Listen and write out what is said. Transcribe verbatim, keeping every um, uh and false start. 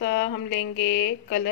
हम लेंगे कलर।